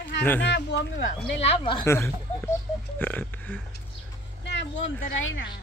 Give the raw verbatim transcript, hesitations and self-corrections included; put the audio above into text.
หน้าบวมอยู่แบบไม่รับเหรอ หน้าบวมจะได้น่ะ